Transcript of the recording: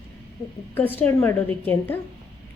Custard ಮಾಡೋದಕ್ಕೆ ಅಂತ.